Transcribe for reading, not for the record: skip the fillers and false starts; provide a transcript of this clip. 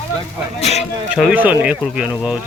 2601 રૂપિયાનો ભાવ.